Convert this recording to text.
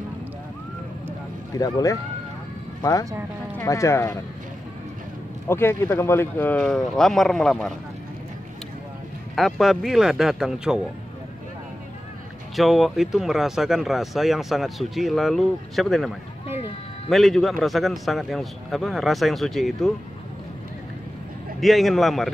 Tidak boleh pacaran. Oke, kita kembali ke lamar melamar. Apabila datang cowok, cowok itu merasakan rasa yang sangat suci, lalu siapa tadi namanya? Meli. Meli juga merasakan sangat yang apa, rasa yang suci itu, dia ingin melamar.